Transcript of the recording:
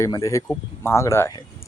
मध्ये हे खूप महागडं आहे.